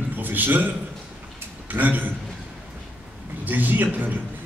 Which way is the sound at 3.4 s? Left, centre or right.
Right.